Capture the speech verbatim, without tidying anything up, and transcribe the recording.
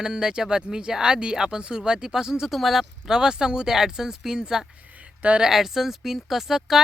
आनंदाच्या बातमीच्या आधी आपण सुरुवातीपासूनच तुम्हाला प्रवास सांगू त्या ॲडसन्स पिनचा. तर ॲडसन्स पिन कसं काय?